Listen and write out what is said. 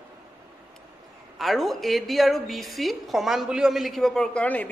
আৰু AD আৰু BC সমান বুলিও আমি লিখিব পাৰোঁ, কাৰণ AB।